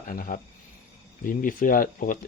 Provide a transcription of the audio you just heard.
นะครับ ลิ้นผีเสื้อปกติ